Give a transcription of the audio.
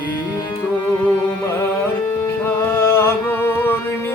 তোমার সাগর।